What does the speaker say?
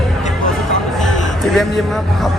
เก็บตัวฝึกซ้อมอยู่ที่ ที่เบียมยิมครับครับ